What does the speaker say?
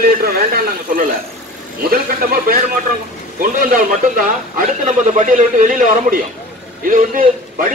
வெளியேற்றம் வேண்டாம் நாங்க சொல்லல. முதல் கட்டமா பெயர் மாற்றம் கொண்டு வந்தால் மட்டும்தான் அடுத்து நம்ம இந்த பட்டியலை விட்டு வெளியில வர முடியும். இது வந்து.